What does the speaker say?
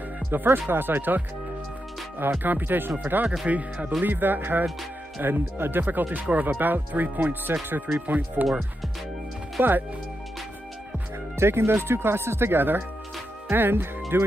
The first class I took, computational photography, I believe that had a difficulty score of about 3.6 or 3.4. But taking those two classes together and